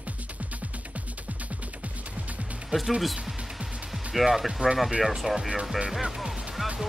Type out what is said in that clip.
Let's do this. Yeah, the Grenadiers are here, baby.